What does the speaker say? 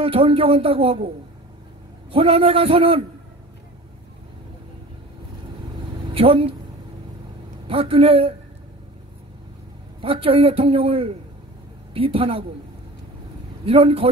존경한다고 하고 호남에 가서는 전 박근혜 박정희 대통령을 비판하고 이런.